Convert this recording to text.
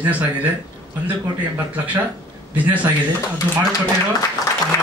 Business ಆಗಿದೆ. 1 ಕೋಟಿ 80 lakh business ಆಗಿದೆ. ಅದು ಮಾಡಿಕೊಟ್ಟಿರೋ ನಮ್ಮ.